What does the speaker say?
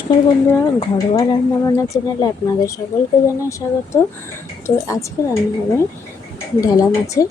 নমস্কার বন্ধুরা, ঘরোয়া রান্নাবান্না চ্যানেলে আপনাদের সকলকে জানাই স্বাগত। তো আজকে রান্না হবে ঢেলা মাছের।